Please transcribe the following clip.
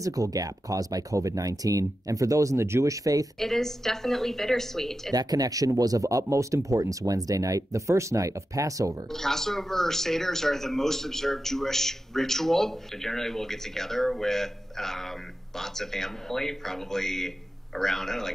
Physical gap caused by COVID-19, and for those in the Jewish faith, it is definitely bittersweet. That connection was of utmost importance Wednesday night, the first night of Passover. Passover Seders are the most observed Jewish ritual. So generally we'll get together with lots of family, probably around, I don't know, like